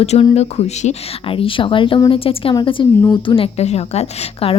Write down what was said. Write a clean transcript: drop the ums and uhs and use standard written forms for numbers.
প্রচণ্ড খুশি। আর এই সকালটা মনে হচ্ছে আজকে আমার কাছে নতুন একটা সকাল, কারণ।